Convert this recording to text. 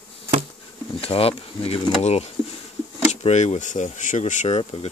On top, let me give them a little spray with sugar syrup. I've got